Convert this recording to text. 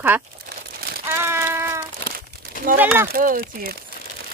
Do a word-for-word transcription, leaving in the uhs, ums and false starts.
Kha. Norom nangkho chips.